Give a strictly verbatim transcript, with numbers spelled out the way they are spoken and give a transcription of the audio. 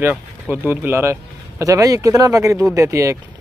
वो दूध पिला रहा है। अच्छा भाई, ये कितना बकरी दूध देती है एक?